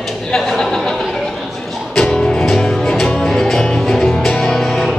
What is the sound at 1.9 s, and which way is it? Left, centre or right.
Music, centre.